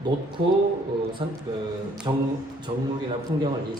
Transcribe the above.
놓고 정물이나 풍경을.